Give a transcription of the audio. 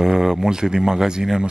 Multe din magazine nu.